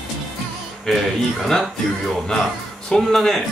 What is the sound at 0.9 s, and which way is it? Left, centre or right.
Music, centre.